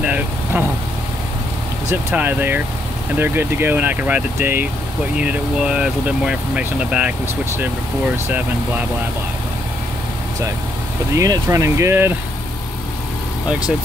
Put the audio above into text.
Zip tie there, and they're good to go, and I can write the date, what unit it was, a little bit more information on the back. We switched it over to 407, blah, blah, blah, blah. So, but the unit's running good. Like I said,